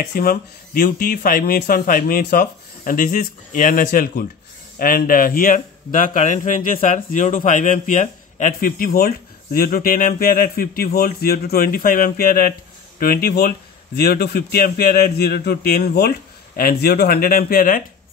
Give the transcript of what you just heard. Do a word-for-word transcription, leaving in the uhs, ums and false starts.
Maximum duty five minutes on, five minutes off, and this is air natural cooled. And uh, here the current ranges are zero to five ampere at fifty volt, zero to ten ampere at fifty volt, zero to twenty-five ampere at twenty volt, zero to fifty ampere at zero to ten volt, and zero to hundred ampere at